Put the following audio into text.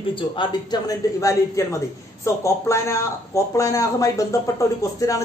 ആ determinant evaluate ചെയ്യാൻ മതി. സോ കോപ്ലാനാറുമായി ബന്ധപ്പെട്ട ഒരു ക്വസ്റ്റ്യൻ ആണ്.